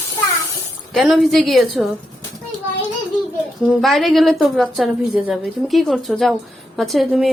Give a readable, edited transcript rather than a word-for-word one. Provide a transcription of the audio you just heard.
কেন ভিজে গিয়েছো? বাইরে গেলে তো বাচ্চারা ভিজে যাবে। তুমি কি করছো? যাও। আচ্ছা তুমি।